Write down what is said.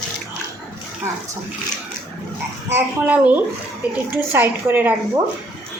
আচ্ছা, এখন আমি এটা একটু সাইড করে রাখবো।